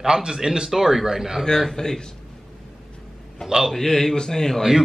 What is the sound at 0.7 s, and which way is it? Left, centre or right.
Speech, centre.